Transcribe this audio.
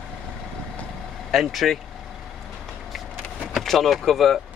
Entry, tonneau cover.